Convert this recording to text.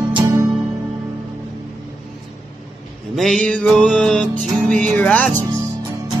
And may you grow up to be righteous.